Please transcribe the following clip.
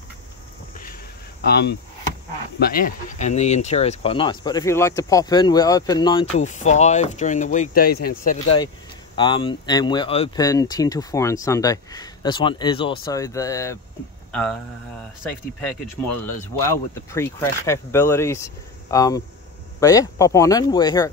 But yeah, and the interior is quite nice. But if you'd like to pop in, we're open 9 till 5 during the weekdays and Saturday, and we're open 10 till 4 on Sunday. This one is also the safety package model as well, with the pre-crash capabilities. But yeah, pop on in. We're here at